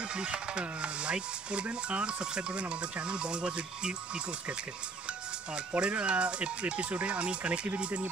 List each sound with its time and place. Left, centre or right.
0.1 s speech: right